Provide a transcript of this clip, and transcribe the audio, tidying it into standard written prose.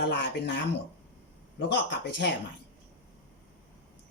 ละลายเป็นน้ำหมด แล้วก็กลับไปแช่ใหม่